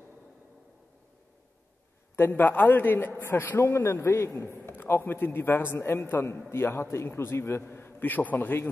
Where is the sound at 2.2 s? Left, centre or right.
Left.